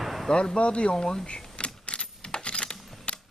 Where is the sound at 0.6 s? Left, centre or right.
Left.